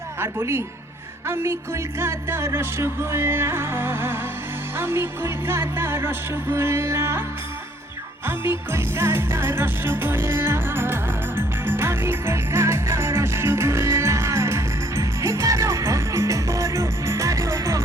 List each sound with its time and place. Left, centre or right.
0.2 s music: right
8.3 s music: right